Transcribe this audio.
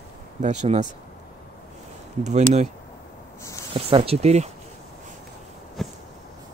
Дальше у нас двойной Корсар 4.